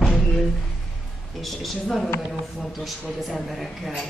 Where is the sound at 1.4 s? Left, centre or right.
Centre.